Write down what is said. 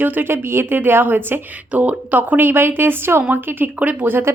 যেহেতু এটা বিয়েতে দেওয়া হয়েছে, তো তখন এই বাড়িতে এসছে, আমাকে ঠিক করে বোঝাতে।